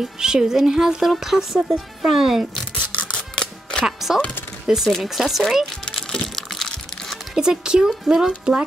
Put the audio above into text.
Shoes, and it has little puffs at the front. Capsule. This is an accessory. It's a cute little black